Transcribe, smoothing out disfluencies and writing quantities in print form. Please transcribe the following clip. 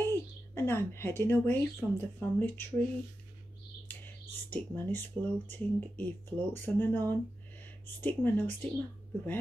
And I'm heading away from the family tree. Stickman is floating, he floats on and on. Stickman, oh Stickman, beware.